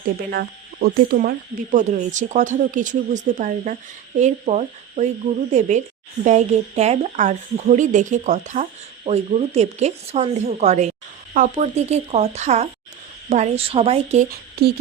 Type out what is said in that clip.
দেবে না, ওতে তোমার বিপদ রয়েছে। কথা তো কিছুই বুঝতে পারে না। এরপর ওই গুরুদেবের ব্যাগে ট্যাব আর ঘড়ি দেখে কথা ওই গুরুদেবকে সন্দেহ করে। অপরদিকে কথা বাড়ির সবাইকে কী।